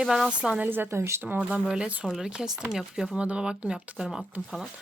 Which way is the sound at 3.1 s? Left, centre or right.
Right.